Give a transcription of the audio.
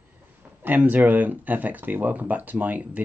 M0FXB, welcome back to my video.